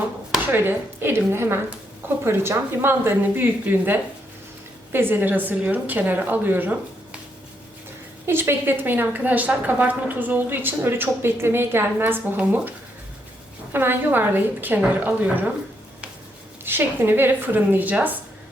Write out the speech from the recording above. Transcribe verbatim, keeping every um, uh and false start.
Şöyle elimle hemen koparacağım. Bir mandalina büyüklüğünde bezeler hazırlıyorum. Kenara alıyorum. Hiç bekletmeyin arkadaşlar. Kabartma tozu olduğu için öyle çok beklemeye gelmez bu hamur. Hemen yuvarlayıp kenara alıyorum. Şeklini verip fırınlayacağız.